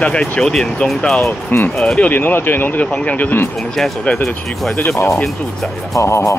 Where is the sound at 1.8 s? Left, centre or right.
Centre.